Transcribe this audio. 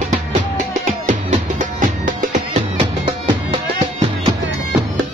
(no speech)